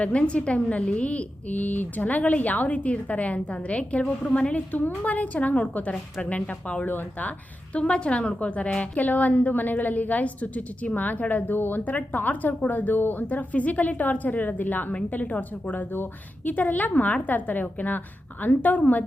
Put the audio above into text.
Pregnancy ಟೈಮ್ನಲ್ಲಿ ಈ ಜನಗಳು ಯಾವ ರೀತಿ ಇರ್ತಾರೆ ಅಂತಂದರೆ, ಕೆಲವೊಬ್ಬರು ಮನೇಲಿ ತುಂಬಾ ಚೆನ್ನಾಗಿ ನೋಡ್ಕೋತಾರೆ, ಪ್ರೆಗ್ನೆಂಟ್ ಅಪ್ಪ ಅವಳು ಅಂತ ತುಂಬ ಚೆನ್ನಾಗಿ ನೋಡ್ಕೋತಾರೆ. ಕೆಲವೊಂದು ಮನೆಗಳಲ್ಲಿ ಗಾಯ್ಸ್ ಚುಚ್ಚಿ ಚುಚ್ಚಿ ಮಾತಾಡೋದು, ಒಂಥರ ಟಾರ್ಚರ್ ಕೊಡೋದು, ಒಂಥರ ಫಿಸಿಕಲಿ ಟಾರ್ಚರ್ ಇರೋದಿಲ್ಲ, ಮೆಂಟಲಿ ಟಾರ್ಚರ್ ಕೊಡೋದು, ಈ ಥರ ಎಲ್ಲ ಮಾಡ್ತಾ ಇರ್ತಾರೆ, ಓಕೆನಾ? ಅಂಥವ್ರ.